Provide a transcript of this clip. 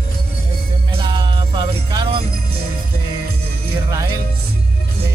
Me la fabricaron Israel.